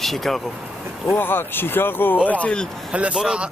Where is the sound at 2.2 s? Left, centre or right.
Centre.